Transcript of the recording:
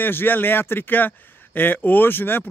Energia elétrica hoje, né?